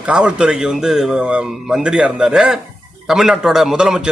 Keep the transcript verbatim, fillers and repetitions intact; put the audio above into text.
காவல்துறைக்கு வந்து மந்திரியா இருந்தாரு. தமிழ்நாட்டோட முதலமைச்சர்.